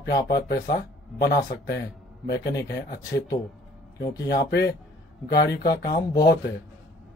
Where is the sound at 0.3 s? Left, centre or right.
Left.